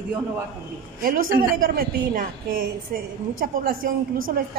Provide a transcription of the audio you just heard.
Dios no va a cubrir. El uso de la ivermectina, que mucha población incluso lo está